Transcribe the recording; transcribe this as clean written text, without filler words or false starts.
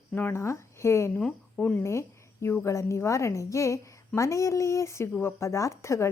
ನೊಣ, ಹೇನು, ಉಣ್ಣೆ ಇವುಗಳ ನಿವಾರಣೆಗೆ ಮನೆಯಲ್ಲಿಯೇ ಸಿಗುವ ಪದಾರ್ಥಗಳ.